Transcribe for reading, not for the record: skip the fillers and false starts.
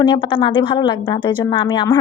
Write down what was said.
ধনিয়া পাতা না দিয়ে ভালো লাগবে না, তো এই জন্য আমি আমার।